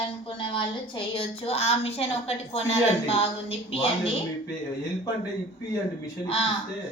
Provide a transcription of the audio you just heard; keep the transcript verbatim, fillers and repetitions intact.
అనుకునే వాళ్ళు చేయొచ్చు. ఆ మిషన్ ఒకటి కొనాలని బాగుంది, ఇప్పియండి. హెల్ప్ అంటే ఇప్పియండి, మిషన్ ఇప్పిస్తే.